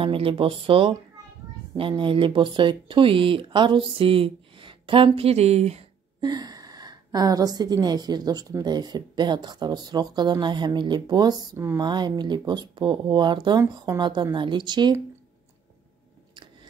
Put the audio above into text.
Ҳами либосо, яъне либосҳои тӯӣ, арӯсӣ, кампирӣ. Рости, дина эфир доштум, да эфир беҳад духтаро суроғ кардан ай ҳами либос. Ма ҳами либос бо овардам хонада наличии.